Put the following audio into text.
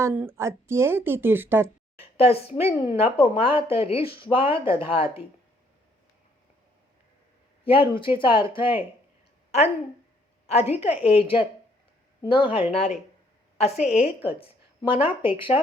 अत्येति तिष्ठत् तस्मिन्नप मातरिश्वा दधाती. या ऋचेचा अर्थ आहे अन अधिक एजत, न हलणारे असे एकच, मनापेक्षा.